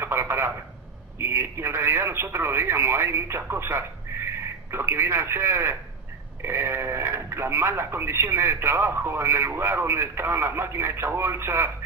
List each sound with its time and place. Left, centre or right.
0.0 s telephone: right
1.1 s speech: right